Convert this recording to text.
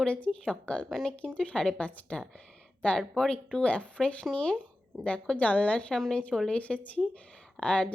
করেছি। সকাল মানে কিন্তু 5:30। তারপর একটু অ্যাফ্রেশ নিয়ে দেখো জানলার সামনে চলে এসেছি। আর।